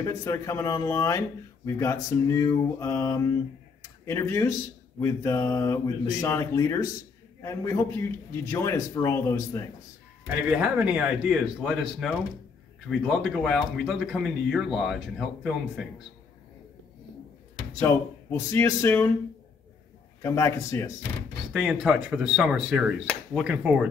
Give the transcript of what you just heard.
Exhibits that are coming online. We've got some new interviews with Masonic leaders, and we hope you join us for all those things. And if you have any ideas, let us know, because we'd love to go out and we'd love to come into your lodge and help film things. So we'll see you soon. Come back and see us. Stay in touch for the summer series. Looking forward.